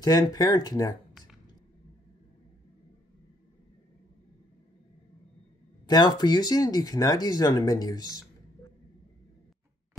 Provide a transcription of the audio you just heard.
Then Pair and Connect. Now for using it, you cannot use it on the menus.